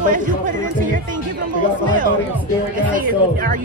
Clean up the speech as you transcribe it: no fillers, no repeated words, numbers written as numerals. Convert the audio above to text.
As you put it into your thing, give it a little smell and see if are you.